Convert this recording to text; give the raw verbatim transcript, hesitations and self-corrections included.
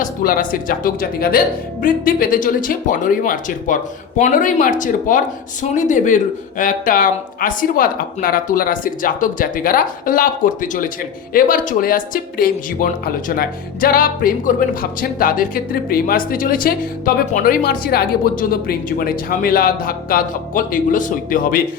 তুলা রাশির জাতক জাতিকাদের বৃদ্ধি পেতে চলেছে পনেরোই মার্চের পর। পনেরোই মার্চের পর শনিদেবের একটা আশীর্বাদ আপনারা তুলা রাশির জাতক জাতিকারা লাভ করতে চলেছেন। এবার চলে আসছে প্রেম জীবন আলোচনায়। যারা প্রেম করবেন ভাবছেন তাদের ক্ষেত্রে প্রেম আসতে চলেছে, তবে পনেরোই মার্চের আগে পর্যন্ত প্রেম জীবনে ঝামেলা, ধাক্কা, ধক্কল এগুলো সইতে হবে।